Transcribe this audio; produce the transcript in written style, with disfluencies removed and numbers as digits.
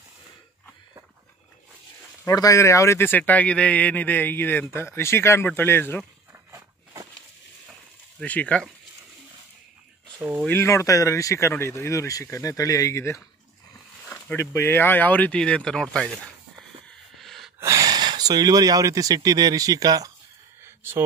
ನೋಡ್ತಾ ಇದ್ದಾರೆ ಯಾವ ರೀತಿ ಸೆಟ್ ಆಗಿದೆ, ಏನಿದೆ, ಹೇಗಿದೆ ಅಂತ. ರಿಷಿಕಾ ಅಂದ್ಬಿಟ್ಟು ತಳಿ ಹೆಸರು ರಿಷಿಕಾ. ಸೊ ಇಲ್ಲಿ ನೋಡ್ತಾ ಇದ್ದಾರೆ ರಿಷಿಕಾ ನೋಡಿ, ಇದು ರಿಷಿಕಾನೇ ತಳಿ ಹೇಗಿದೆ ನೋಡಿ, ಯಾವ ರೀತಿ ಇದೆ ಅಂತ ನೋಡ್ತಾ ಇದ್ದಾರೆ. ಸೊ ಇಳುವರಿ ಯಾವ ರೀತಿ ಸೆಟ್ ಇದೆ ರಿಷಿಕಾ. ಸೊ.